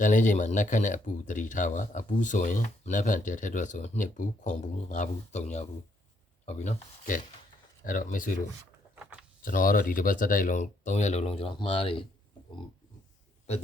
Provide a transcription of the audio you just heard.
တန်လေးချိန်မှာနက်ခတ်နဲ့အပူသတိထားပါ။အပူဆိုရင်မနက်ဖြန်တဲထက်အတွက်ဆိုရင်2ဘူးခွန်ဘူး5ဘူး3ညဘူးဟုတ်ပြီနော်ကဲအဲ့တော့မိတ်ဆွေတို့ကျွန်တော်ကတော့ဒီတစ်ပတ်စက်တိုက်လုံး3ရက်လုံးလုံးကျွန်တော်မှားတွေ။